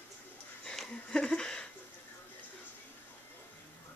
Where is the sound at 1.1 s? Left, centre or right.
Centre.